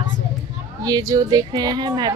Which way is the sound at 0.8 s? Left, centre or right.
Centre.